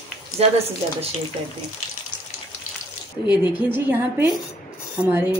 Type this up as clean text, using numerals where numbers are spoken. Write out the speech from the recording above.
ज़्यादा से ज़्यादा शेयर कर दें। तो ये देखिए जी, यहाँ पे हमारे।